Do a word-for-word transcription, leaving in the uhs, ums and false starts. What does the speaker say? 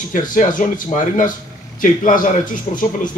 Η χερσαία ζώνη της Μαρίνας και η πλάζα Ρετσούς προς όφελος του.